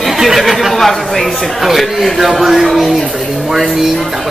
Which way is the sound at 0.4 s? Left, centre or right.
Centre.